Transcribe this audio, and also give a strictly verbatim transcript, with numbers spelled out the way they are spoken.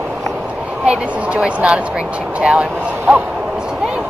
Hey, this is Joyce, not a Spring Chick Chow, and was, oh, is today?